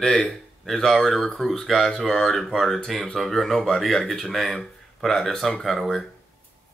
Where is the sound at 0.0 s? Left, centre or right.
Centre.